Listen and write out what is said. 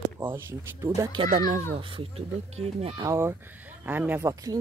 Ó, gente, tudo aqui é da minha avó. Foi tudo aqui, a minha avó que